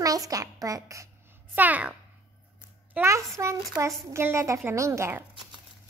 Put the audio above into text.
My scrapbook. So, last one was Gilda the Flamingo.